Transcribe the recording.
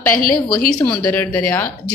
पहले वही समुद्र और दरिया।